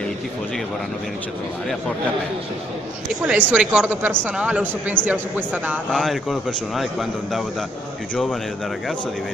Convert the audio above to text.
I tifosi che vorranno venirci a trovare a porte aperte. E qual è il suo ricordo personale o il suo pensiero su questa data? Ah, il ricordo personale quando andavo da più giovane, da ragazzo, di